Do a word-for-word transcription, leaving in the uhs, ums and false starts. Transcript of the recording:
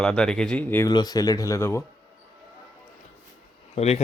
আলাদা রেখেছি, এগুলো সেলে ঢেলে দেবো। আর এখানে।